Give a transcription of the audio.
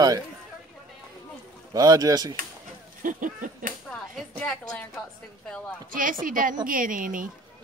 Bye, Jesse. His jack-o'-lantern costume fell off. Jesse doesn't get any.